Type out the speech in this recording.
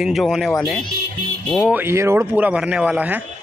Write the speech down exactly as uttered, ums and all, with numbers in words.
जो होने वाले हैं वो ये रोड पूरा भरने वाला है।